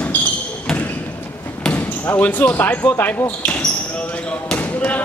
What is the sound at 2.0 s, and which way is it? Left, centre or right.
Speech, left.